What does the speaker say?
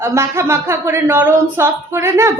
মাখা মাখা করে নরম সফট করে না।